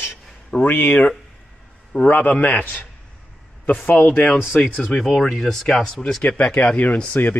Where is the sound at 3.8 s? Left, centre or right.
Left.